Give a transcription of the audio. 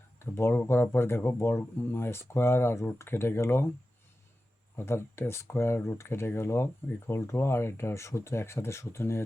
তো বর্গ করার পরে দেখো, বর্গ স্কোয়ার আর রুট কেটে গেল, অর্থাৎ স্কোয়ার রুট কেটে গেল, ইকুয়াল টু, আর এটা সূত্র একসাথে সূত্র নিয়ে।